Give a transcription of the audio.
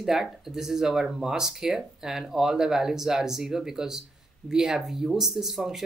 That this is our mask here, and all the values are 0 because we have used this function.